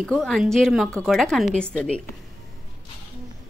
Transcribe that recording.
మీకు అంజీర్ మొక్క కూడా కనిపిస్తుంది.